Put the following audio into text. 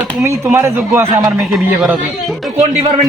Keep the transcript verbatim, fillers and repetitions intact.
তুমি তোমার যোগ্য আছে আমার মেয়েকে বিয়ে করার জন্য। তুই কোন ডিপার্টমেন্ট?